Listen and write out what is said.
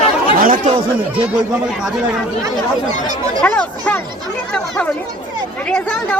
আর একটা কথা শুনুন, যে বইগুলো আমাদের কাজে লাগে না সেগুলো লাভ নেই। হ্যালো স্যার, আমি একটা কথা বলি, রেজাল্ট।